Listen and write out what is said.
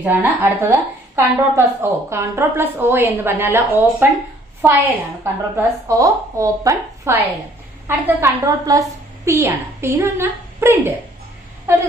ആണ്. അടുത്തത് Control+O. Control+O എന്ന് പറഞ്ഞാൽ ഓപ്പൺ ഫയൽ ആണ്. Control+O open file. അടുത്തത് Control+P ആണ്. പി എന്ന് പറഞ്ഞാൽ പ്രിന്റ്. ഒരു